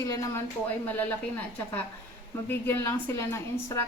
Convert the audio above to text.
Sila naman po ay malalaki na at saka mabigyan lang sila ng instruction.